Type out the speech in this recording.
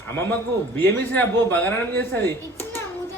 అమ్మమ్మకు బియ్యం ఇచ్చినా పో, బగారణం చేస్తుంది. ఇచ్చిన మూత.